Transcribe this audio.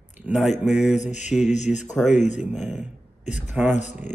Nightmares and shit is just crazy, man. It's constant.